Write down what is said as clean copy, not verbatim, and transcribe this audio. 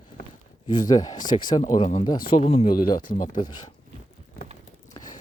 %80 oranında solunum yoluyla atılmaktadır.